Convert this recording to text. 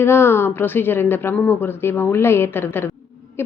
இதுதான் ப்ரொசீஜர். இந்த பிரம்ம முகூர்த்த தீபம் உள்ளே ஏற்றுறது.